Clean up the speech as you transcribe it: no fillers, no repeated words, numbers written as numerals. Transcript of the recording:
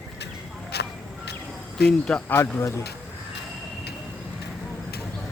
3টা 8 বাজে।